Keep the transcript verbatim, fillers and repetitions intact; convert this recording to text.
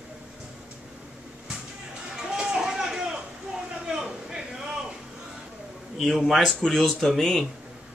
E o mais curioso também.